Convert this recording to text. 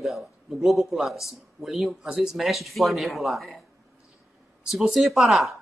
Dela, no globo ocular, assim. O olhinho às vezes mexe de forma irregular. É. Se você reparar,